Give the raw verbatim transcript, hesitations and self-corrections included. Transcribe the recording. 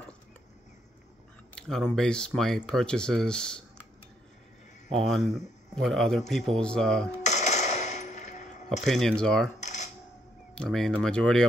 I don't base my purchases on what other people's uh, opinions are. I mean, the majority of